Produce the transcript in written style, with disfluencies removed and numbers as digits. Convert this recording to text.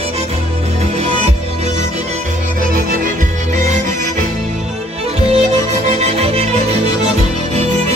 (no speech)